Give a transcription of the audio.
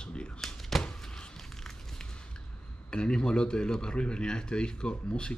Unidos. En el mismo lote de López Ruiz venía este disco, Música.